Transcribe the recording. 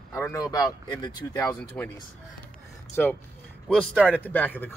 I don't know about in the 2020s. So we'll start at the back of the car.